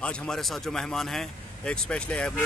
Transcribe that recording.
आज हमारे साथ जो मेहमान हैं, एक स्पेशली एबल्ड।